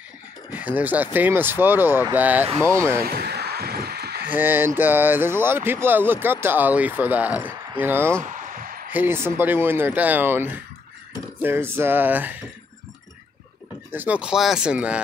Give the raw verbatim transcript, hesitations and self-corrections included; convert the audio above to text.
And there's that famous photo of that moment. And uh, there's a lot of people that look up to Ali for that, you know? Hitting somebody when they're down. There's, uh, there's no class in that.